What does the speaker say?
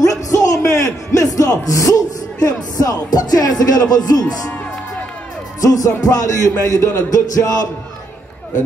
Ripsaw man, Mr. Zeus himself. Put your hands together for Zeus. Zeus, I'm proud of you, man. You've done a good job. And